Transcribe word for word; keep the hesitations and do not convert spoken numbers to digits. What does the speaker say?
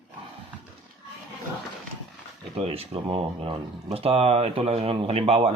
Ito, screw mo. Ganun. Basta ito lang yung halimbawa.